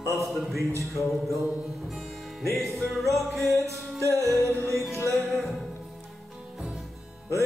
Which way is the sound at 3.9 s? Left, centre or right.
Right.